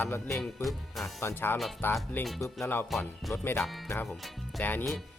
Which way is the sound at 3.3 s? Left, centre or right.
Left.